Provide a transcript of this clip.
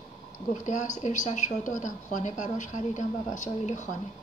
گفته است ارثش را دادم، خانه براش خریدم و وسایل خانه.